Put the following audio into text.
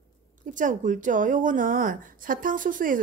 입자가 굵죠. 요거는 사탕수수에서.